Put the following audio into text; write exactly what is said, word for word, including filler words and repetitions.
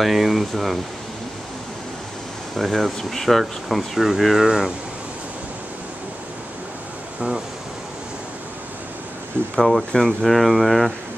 Planes, and they had some sharks come through here, and uh, a few pelicans here and there.